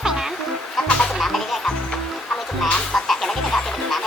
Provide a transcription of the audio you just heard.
ใส่น้ำ ก็ทำไปจุ่มน้ำไปเรื่อยๆครับเอามือจุ่มน้ำพอแตะเดี๋ยวไม่ได้ก็เอาเทียนไปจุ่มน้ำ